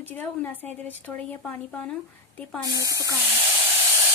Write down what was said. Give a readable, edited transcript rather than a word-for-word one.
दा। हून असें एह्दे बिच थोह्ड़ा जेहा पानी पाना ते पानी बिच पकाना।